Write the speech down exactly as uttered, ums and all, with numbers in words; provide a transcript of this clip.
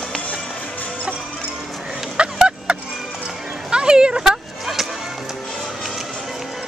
Ang hirap!